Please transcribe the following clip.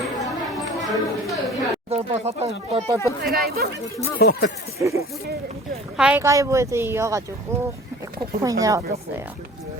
가위가위보에서 이겨가지고 에코코인을 얻었어요.